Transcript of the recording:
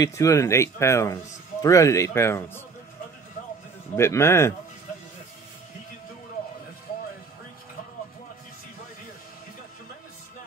208 pounds. 308 pounds. Big man.